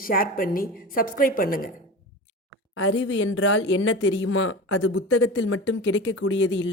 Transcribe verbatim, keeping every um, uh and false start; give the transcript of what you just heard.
Share பண்ணி subscribe பண்ணுங்க. அறிவு என்றால் என்ன தெரியுமா? அது புத்தகத்தில் மட்டும் கிடைக்கக்கூடியது இல்லை.